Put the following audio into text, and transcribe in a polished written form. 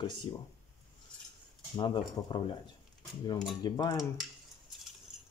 Красиво. Надо поправлять. Берем, отгибаем.